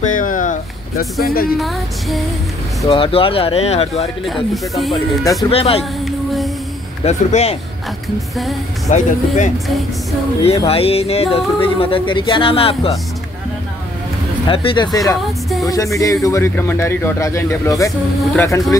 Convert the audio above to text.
10 रुपये अंकल जी। तो हरिद्वार जा रहे हैं, हरिद्वार के लिए 10 रुपये कम पड़ गए। 10 रुपये भाई, 10 रुपये हैं भाई, 10 रुपये। तो ये भाई ने 10 रुपये की मदद करी। क्या नाम है आपका? Happy Dussehra. Social media YouTuber Vikram Bhandari, dot Raja India blogger, Uttarakhand police.